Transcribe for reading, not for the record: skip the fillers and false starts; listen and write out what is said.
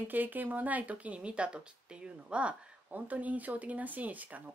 経験もない時に見た時っていうのは本当に印象的なシーンしか